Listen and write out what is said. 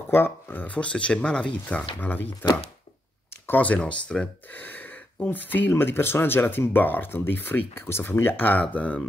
Qua forse c'è Malavita, Malavita, Cose Nostre. Un film di personaggi alla Tim Burton, dei freak, questa famiglia Adams.